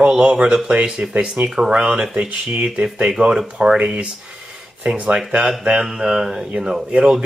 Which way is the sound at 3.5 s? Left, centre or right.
Right.